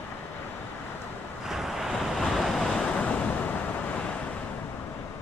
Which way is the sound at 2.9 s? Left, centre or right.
Left.